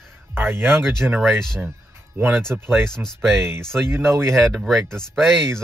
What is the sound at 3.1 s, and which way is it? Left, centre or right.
Speech, right.